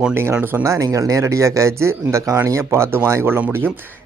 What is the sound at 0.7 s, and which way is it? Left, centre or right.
Speech, right.